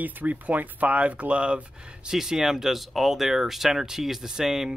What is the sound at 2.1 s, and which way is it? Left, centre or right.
Speech, centre.